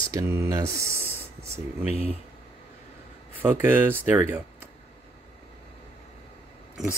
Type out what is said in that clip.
Let's see, let me focus. There we go.